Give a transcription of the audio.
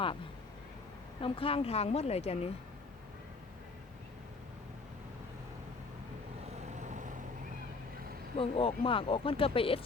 าก นำข้างทางหมดเลยจ้ะนี่ เบิ่งออกหมากออก มันก็ไปเอ็ด